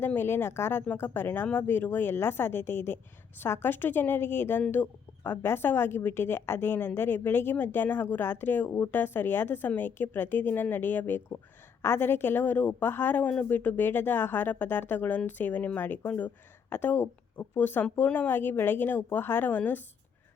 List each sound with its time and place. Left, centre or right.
0.0 s a woman's voice: left